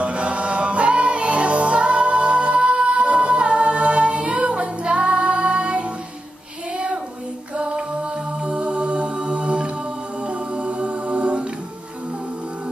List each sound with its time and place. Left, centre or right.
0.0 s music: right
7.5 s mantra: right